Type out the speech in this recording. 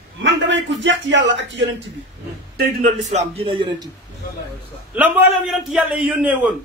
Man damay ku jeex ci Yàlla ak ci yonent bi, tey dundal lislaam, diina yonent bi la mbooleem yonent Yàlla yi yónnee woon.